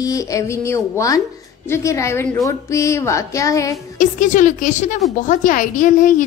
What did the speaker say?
Avenue 1, जो कि Raiwind road पे वाक़ है। इसकी जो लोकेशन है वो बहुत ही आइडियल है। ये।